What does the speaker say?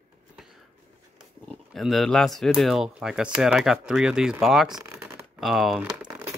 In the last video, like I said, I got 3 of these boxes.